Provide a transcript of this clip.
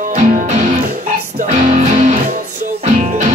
These stars are all so beautiful.